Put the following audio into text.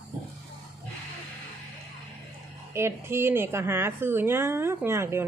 ST นี่ก็หาซื้อยากยากเดี๋ยว